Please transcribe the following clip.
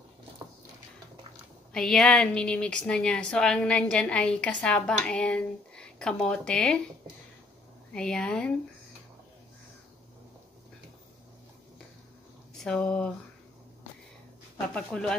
Ayan, minimix na niya. So, ang nandyan ay kasaba and kamote. Ayan. So, papakuluan.